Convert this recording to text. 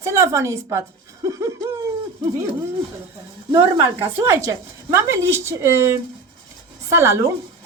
Celofan jej spadł. Normalka. Słuchajcie, mamy liść salalu.